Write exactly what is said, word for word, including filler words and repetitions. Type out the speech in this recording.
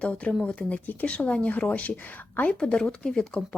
Отримувати не тільки шалені гроші, а й подарунки від компанії.